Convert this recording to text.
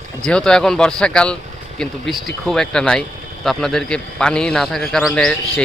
যেহেতু এখন বর্ষাকাল, কিন্তু বৃষ্টি খুব একটা নাই, তো আপনাদেরকে পানি না থাকার কারণে সেই।